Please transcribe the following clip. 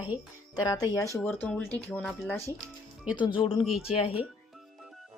आहे. तर आता ही अशी वरतून उलटी ठेवून आपल्याला अशी इथून जोडून घ्यायची आहे.